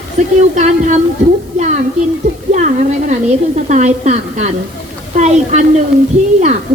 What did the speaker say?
Skill การทำทุกอย่างกินทุกอย่างอะไรขนาดนี้คือสไตล์ต่างกัน แต่อีกอันหนึ่งที่อยาก